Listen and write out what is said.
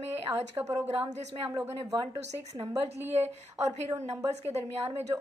में आज का प्रोग्राम जिसमें हम लोगों ने 1 to 6 numbers लिए और फिर उन नंबर्स के दरमियान में जो।